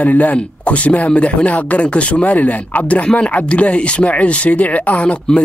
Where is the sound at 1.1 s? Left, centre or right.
Left.